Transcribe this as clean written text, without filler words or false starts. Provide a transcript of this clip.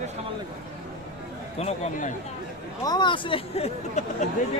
কোনো কম নাই? কম আছে।